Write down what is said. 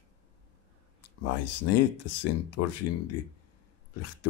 Weiß nicht, das sind wahrscheinlich vielleicht.